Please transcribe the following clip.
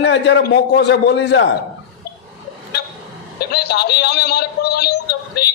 ને અત્યારે મોકો છે, બોલી જા. એમને તારી સામે મારે પડવાની શું જરૂર છે?